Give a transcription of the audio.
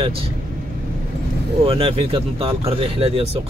وهنا فين كتنطلق الرحلة ديال سوق.